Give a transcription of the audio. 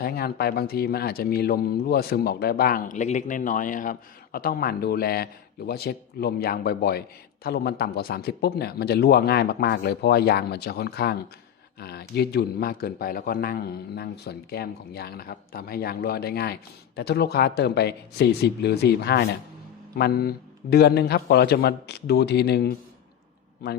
ช้งานไปบางทีมันอาจจะมีลมรั่วซึมออกได้บ้างเล็กๆน้อยๆนะครับ เราต้องหมั่นดูแลหรือว่าเช็คลมยางบ่อยๆ ถ้าลมมันต่ำกว่า 30 ปุ๊บเนี่ยมันจะรั่วง่ายมากๆเลย เพราะว่ายางมันจะค่อนข้าง ยืดหยุ่นมากเกินไป แล้วก็นั่งส่วนแก้มของยางนะครับทำให้ยางรั่วได้ง่าย แต่ถ้าลูกค้าเติมไป 40 หรือ 45 เนี่ย มันเดือนนึงครับกว่าเราจะมาดูทีนึง มัน